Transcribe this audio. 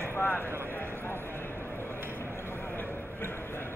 Fare.